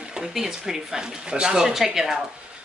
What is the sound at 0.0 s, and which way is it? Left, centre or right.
Speech, centre.